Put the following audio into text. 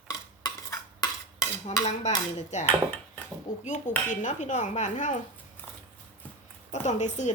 ต้นหอมหลังบ้านนี่แหละจ้ะ ปลูกอยู่ปลูกกินเนาะพี่น้องบ้านเฮา ก็ต้องได้ซื้อ